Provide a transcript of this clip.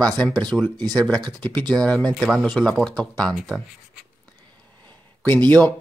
Va sempre sul, i server HTTP generalmente vanno sulla porta 80. Quindi io